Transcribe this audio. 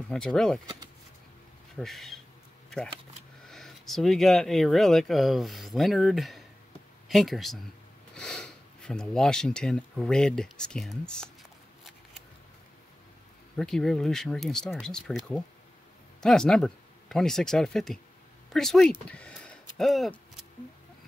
That's a relic. First draft. So we got a relic of Leonard Hankerson from the Washington Redskins. Rookie Revolution, Rookie and Stars. That's pretty cool. That's numbered. 26 out of 50. Pretty sweet.